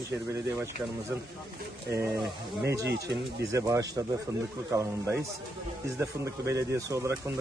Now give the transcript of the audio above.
Büyükşehir Belediye Başkanımızın Meci için bize bağışladığı fındıklık alanındayız. Biz de Fındıklı Belediyesi olarak fındık